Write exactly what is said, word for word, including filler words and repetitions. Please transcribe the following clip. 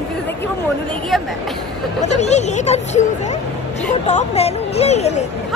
कि वो मोनू लेगी या मैं, मतलब ये ये कंफ्यूज है कि वो टॉप मैं लूंगी या ये लेगी।